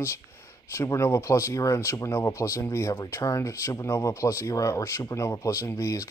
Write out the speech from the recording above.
Supernova plus Era and Supernova plus Invi have returned. Supernova plus Era or Supernova plus Invi is